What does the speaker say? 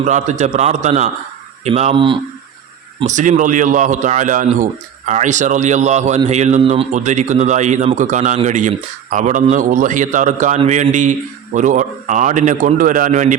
പ്രാർത്ഥിച്ച പ്രാർത്ഥന ഇമാം മുസ്ലിം റളിയല്ലാഹു തആല അൻഹു ആയിഷ റളിയല്ലാഹു അൻഹയിൽ നിന്നും ഉദ്ധരിക്കുന്നതായി നമുക്ക് കാണാൻ കഴിയും. അവിടുന്ന് ഉളഹിയത്ത് അറുക്കാൻ വേണ്ടി ഒരു ആടിനെ കൊണ്ടുവരാൻ വേണ്ടി